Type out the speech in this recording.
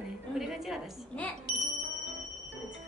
これがうちらだしね。